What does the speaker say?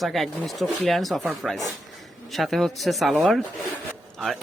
টাকা, একদম stock clearance offer price. সাথে হচ্ছে সালোয়ার। আর।